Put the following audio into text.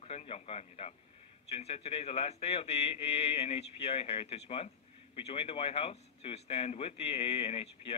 큰 영광입니다. Jin said today is the last day of the AANHPIs Heritage Month. We joined the White House to stand with the AANHPI.